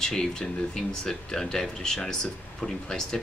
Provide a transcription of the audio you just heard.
Achieved, and the things that David has shown us have put in place step.